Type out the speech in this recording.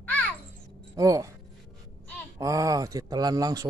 Oh. Wah, ditelan langsung.